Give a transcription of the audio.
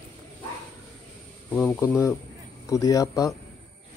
അപ്പോൾ നമുക്കൊന്ന് പുതിയാപ്പ.